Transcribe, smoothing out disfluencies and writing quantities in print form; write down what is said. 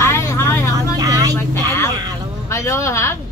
Thôi không nói nhiều mày xạo. Mày đưa hả?